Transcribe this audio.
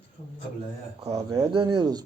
Kıbleye. Kabe'ye dönüyoruz.